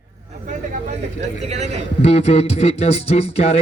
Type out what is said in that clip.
Be Fit Fitness Gym.